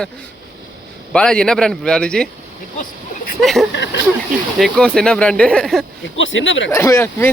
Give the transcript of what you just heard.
பாலாஜி என்ன brand Balaji? Eggoz என்ன brand? Eggoz என்ன பிராண்ட்?